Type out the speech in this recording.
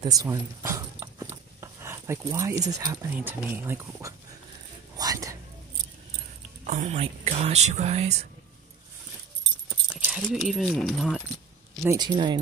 This one. Like, why is this happening to me? Like, what? Oh my gosh, you guys. Like, how do you even not 19.99?